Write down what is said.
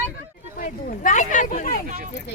नाही.